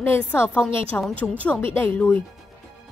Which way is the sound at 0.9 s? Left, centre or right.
Left.